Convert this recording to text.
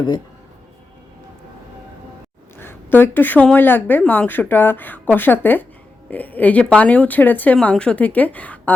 তো একটু সময় লাগবে মাংসটা কষাতে। এই যে পানিও ছেড়েছে মাংস থেকে।